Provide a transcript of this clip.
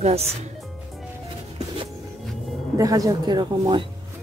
গাছ, দেখা যাক কিরকম হয়।